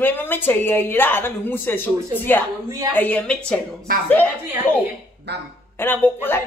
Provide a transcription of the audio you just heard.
Me kyɛ yɛ yera a na mehu sɛ hyɛ oti a ɛyɛ me kyɛ no. Simple. And I go collect.